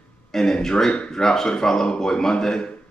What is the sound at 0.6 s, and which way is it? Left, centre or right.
Speech, centre.